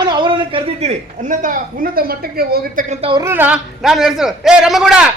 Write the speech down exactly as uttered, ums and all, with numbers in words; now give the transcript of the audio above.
ನಾನು ಅವರನ್ನು ಕರೆದಿದ್ದೀನಿ. ಉನ್ನತ ಉನ್ನತ ಮಟ್ಟಕ್ಕೆ ಹೋಗಿರ್ತಕ್ಕಂಥ ಅವ್ರನ್ನ ನಾನು ಹೆಸರು, ಏ ರಮಗೌಡ.